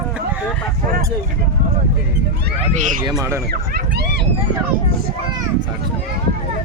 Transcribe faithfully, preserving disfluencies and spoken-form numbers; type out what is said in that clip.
ಯಾವುದಾದ್ರು ಗೇಮ್ ಆಡೋಣ ಕಣ. ಸಾಕು.